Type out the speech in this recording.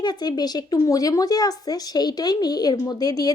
গেছে, বেশ একটু মজে মজে আসছে, সেই টাইমেই এর মধ্যে দিয়ে।